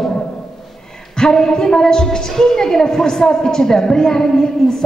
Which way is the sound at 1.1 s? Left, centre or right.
Centre.